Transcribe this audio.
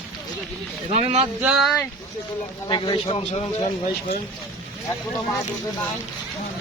এভাবে মাছ যায়। দেখ ভাই, শোন শোন শোন ভাই, শোন। এখনো মাছ ওঠে নাই।